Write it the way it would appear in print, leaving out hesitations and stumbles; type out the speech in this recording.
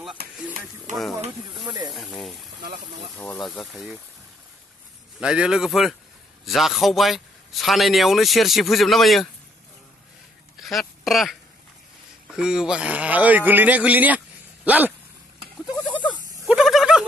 लाजाखायो। नायदो लोगोफोर, जाखावबाय सानायनायावनो सेरसे फोजोबना बायो। खाथ्रा होबाय। ओइ गोलैनाया गोलैनाया लाल।